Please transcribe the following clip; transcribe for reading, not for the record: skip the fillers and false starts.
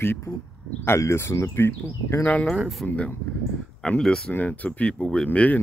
People, I listen to people, and I learn from them. I'm listening to people with million.